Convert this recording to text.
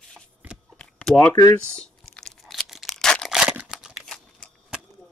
Walkers.